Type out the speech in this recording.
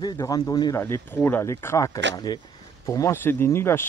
De randonnée là, les pros là, les cracks là, pour moi c'est des nuls à chier.